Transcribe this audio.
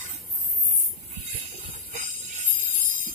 (no speech)